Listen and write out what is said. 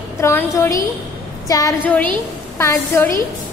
ત્રણ જોડી, ચાર જોડી, પાંચ જોડી.